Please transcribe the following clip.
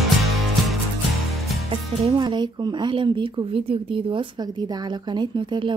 السلام عليكم، أهلا بيكم في فيديو جديد وصفة جديدة على قناة نوتيلا.